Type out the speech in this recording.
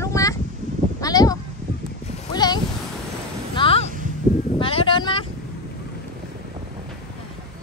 ลูกมา มาเร็ว อุ้ยเลง น้อง มาเร็วเดินมา